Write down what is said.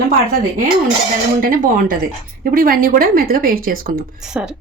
పడుతుంది, బెల్లం ఉంటేనే బాగుంటుంది. ఇప్పుడు ఇవన్నీ కూడా మెత్తగా పేస్ట్ చేసుకుందాం. సరే.